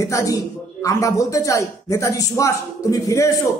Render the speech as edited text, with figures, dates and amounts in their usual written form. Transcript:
নেতাজি, আমরা বলতে চাই নেতাজি সুভাষ তুমি ফিরে এসো।